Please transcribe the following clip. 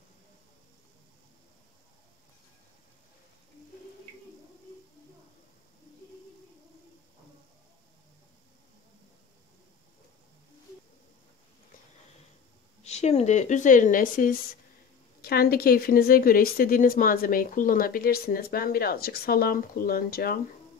Şimdi üzerine siz kendi keyfinize göre istediğiniz malzemeyi kullanabilirsiniz. Ben birazcık salam kullanacağım.